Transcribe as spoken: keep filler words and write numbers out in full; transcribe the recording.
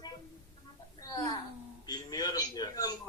Bilmiyorum diyor.